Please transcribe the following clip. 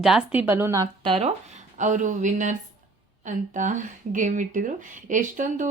ಜಾಸ್ತಿ ಬಲೂನ್ ಹಾಕ್ತಾರೋ ಅವರು ವಿನ್ನರ್ಸ್ ಅಂತ ಗೇಮ್ ಇಟ್ಟಿದ್ರು. ಎಷ್ಟೊಂದು.